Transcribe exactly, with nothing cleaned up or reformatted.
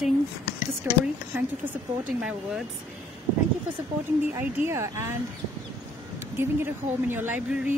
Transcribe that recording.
The story. Thank you for supporting my words. Thank you for supporting the idea and giving it a home in your library.